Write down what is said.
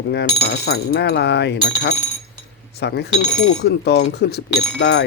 งานฝาสั่งหน้าลายนะครับ สั่งให้ขึ้นคู่ขึ้นตองขึ้น 11 ได้